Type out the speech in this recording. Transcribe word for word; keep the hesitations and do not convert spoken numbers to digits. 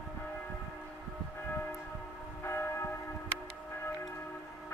(no speech)